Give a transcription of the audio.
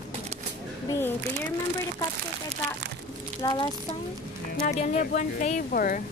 B, do you remember the cupcake I got last time? Yeah, now they only have one flavor.